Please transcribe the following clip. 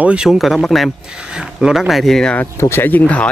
Xuống cao tốc Bắc Nam. Lô đất này thì thuộc xã Duyên Thọ.